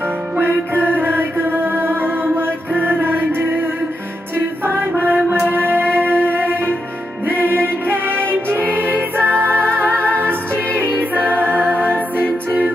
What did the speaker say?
Where could I go? What could I do to find my way? Then came Jesus, Jesus into